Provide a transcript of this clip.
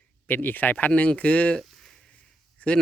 เป็นอีกสายพันธุ์หนึ่งคือ